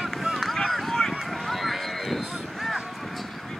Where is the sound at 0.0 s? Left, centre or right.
Centre.